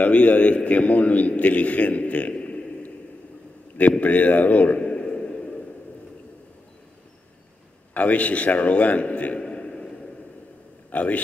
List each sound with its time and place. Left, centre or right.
0.0 s a man's voice: left
4.0 s a man's voice: left
4.7 s a sound: centre
7.9 s a man's voice: left
10.9 s a man's voice: left